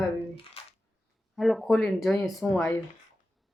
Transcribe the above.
આવી. હાલો, ખોલીને જોઈએ શું આવ્યું.